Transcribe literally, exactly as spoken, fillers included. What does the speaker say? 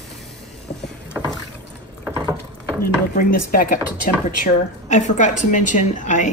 And then we'll bring this back up to temperature. I forgot to mention I